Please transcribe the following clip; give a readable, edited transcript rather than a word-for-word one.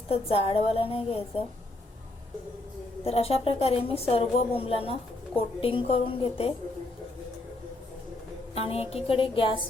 तर जाडवाला नाही घ्यायचा. तर अशा प्रकारे मी सर्व बोंबलांना कोटिंग करून घेते आणि एकीकडे गॅस.